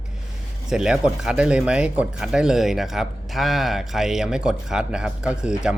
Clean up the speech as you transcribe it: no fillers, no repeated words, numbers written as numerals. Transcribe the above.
เสร็จแล้วกด cut ได้เลยไหมกด cut ได้เลยนะครับ ถ้าใครยังไม่กด cut นะครับ ก็คือจะ